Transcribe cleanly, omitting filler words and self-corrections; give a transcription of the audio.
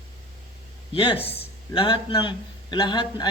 Yes, lahat.